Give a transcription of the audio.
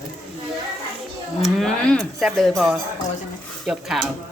แซ่บเลยพอ พอใช่ไหม จบข่าว